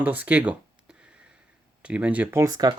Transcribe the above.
Lewandowskiego. Czyli będzie Polska.